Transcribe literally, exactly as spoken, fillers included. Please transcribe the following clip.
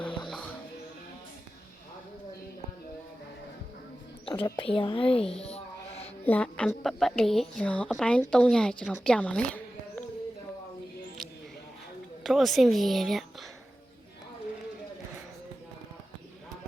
တော့ဖေရနာအမ်ပပတ်လေးကျွန်တော်အပိုင်းသုံးရကျွန်တော်ပြပါမယ်တော့အဆင်ပြေရဗျ။